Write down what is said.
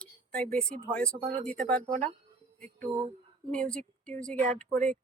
তাই বেশি ভয়েস ওভারও দিতে পারবো না। একটু মিউজিক টিউজিক অ্যাড করে।